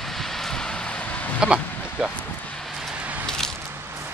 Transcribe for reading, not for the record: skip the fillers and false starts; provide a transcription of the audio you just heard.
Come on, let's go.